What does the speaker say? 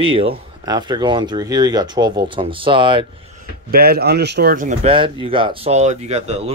Feel after going through here, you got 12 volts on the side. Bed, understorage in the bed, you got solid, you got the